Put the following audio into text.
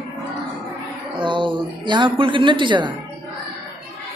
और यहाँ कुल कितने टीचर हैं?